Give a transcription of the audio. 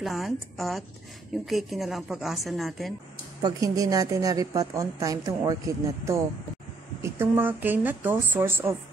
Plant at yung keiki na lang pag-asa natin pag hindi natin na-repot on time tong orchid na to. Itong mga cane na to, source of